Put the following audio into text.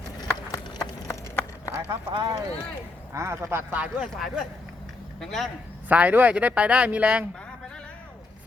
ไปครับไป สะบัดสายด้วยสายด้วย แรง สายด้วยจะได้ไปได้มีแรง ๆมาไปได้แล้ว